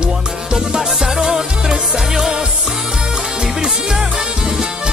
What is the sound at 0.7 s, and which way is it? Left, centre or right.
Music, centre.